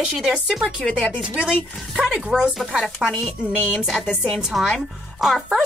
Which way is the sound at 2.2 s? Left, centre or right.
Centre.